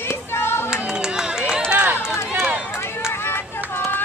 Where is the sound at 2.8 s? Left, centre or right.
Left.